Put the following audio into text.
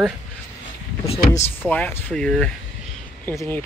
Which lays flat for your anything you